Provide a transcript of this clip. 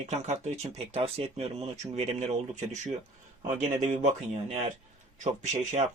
Ekran kartları için pek tavsiye etmiyorum bunu çünkü verimleri oldukça düşüyor. Ama gene de bir bakın yani, eğer çok bir şey.